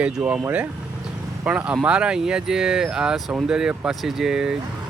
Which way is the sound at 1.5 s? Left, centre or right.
Right.